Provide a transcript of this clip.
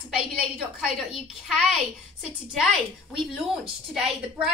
To babylady.co.uk. So today we've launched today the brand